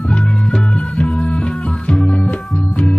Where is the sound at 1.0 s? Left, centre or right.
Centre.